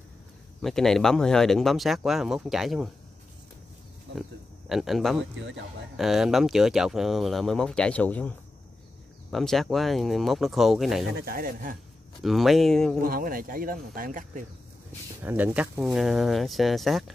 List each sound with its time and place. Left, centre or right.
0.6 s speech: centre
4.1 s speech: right
4.6 s speech: centre
11.1 s speech: right
12.2 s speech: centre
13.0 s speech: right
15.2 s speech: centre